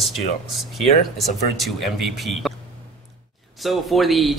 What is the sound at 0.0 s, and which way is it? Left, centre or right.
Speech, centre.